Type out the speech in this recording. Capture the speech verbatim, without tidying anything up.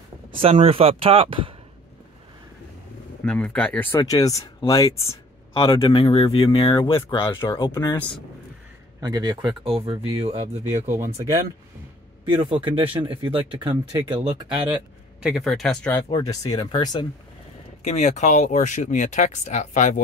Sunroof up top. And then we've got your switches, lights, auto dimming rear view mirror with garage door openers. I'll give you a quick overview of the vehicle once again. Beautiful condition. If you'd like to come take a look at it, take it for a test drive, or just see it in person, give me a call or shoot me a text at five one.